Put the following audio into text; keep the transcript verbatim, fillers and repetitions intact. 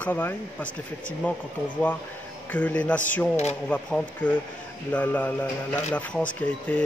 Travail, parce qu'effectivement, quand on voit que les nations, on va prendre que la, la, la, la France qui a été